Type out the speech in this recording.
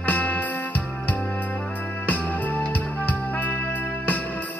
(no speech)